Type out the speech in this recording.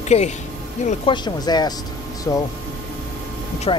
Okay, you know, the question was asked, so I'm trying.